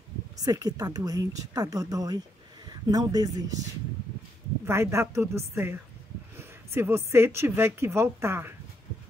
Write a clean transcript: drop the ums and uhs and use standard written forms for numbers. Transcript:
Você que tá doente, tá dodói, não desiste. Vai dar tudo certo. Se você tiver que voltar.